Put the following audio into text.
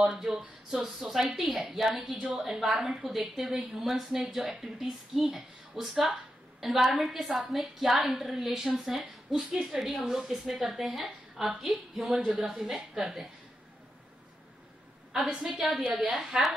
और जो सोसाइटी है, यानी कि जो एनवायरनमेंट को देखते हुए ह्यूमंस ने जो एक्टिविटीज की हैं उसका एनवायरनमेंट के साथ में क्या इंटर रिलेशंस हैं, उसकी स्टडी हम लोग किसमें करते हैं, आपकी ह्यूमन ज्योग्राफी में करते हैं। अब इसमें क्या दिया गया है, हैव।